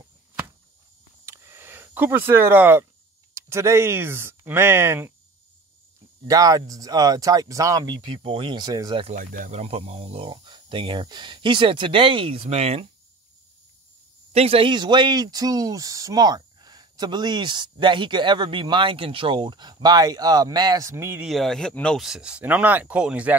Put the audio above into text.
Cooper said, today's man, God's type zombie people. He didn't say it exactly like that, but I'm putting my own little thing here. He said today's man thinks that he's way too smart to believe that he could ever be mind controlled by mass media hypnosis. And I'm not quoting exactly.